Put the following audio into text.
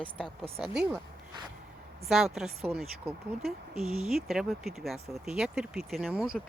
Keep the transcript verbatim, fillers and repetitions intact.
Ось так посадила. Завтра сонечко буде, і її треба підв'язувати. Я терпіти не можу.